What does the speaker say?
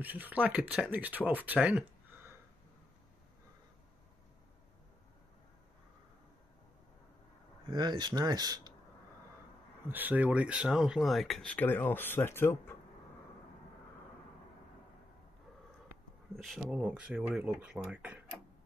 It's just like a Technics 1210. Yeah, it's nice. Let's see what it sounds like. Let's get it all set up. Let's have a look, see what it looks like.